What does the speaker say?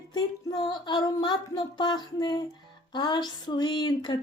Апетитно, ароматно пахне, аж слинка.